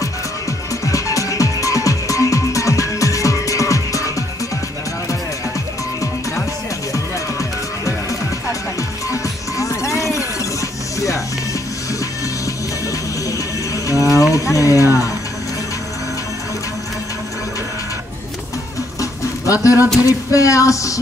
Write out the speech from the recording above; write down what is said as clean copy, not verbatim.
なかなかね、男子やんで見ないとね。確かに。いや。あー、大きなエア。ワントゥーラントリップ、惜し。